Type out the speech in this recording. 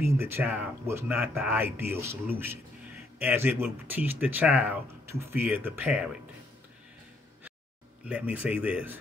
The child was not the ideal solution, as it would teach the child to fear the parent. Let me say this.